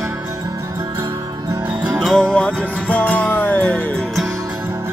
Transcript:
No, I despise.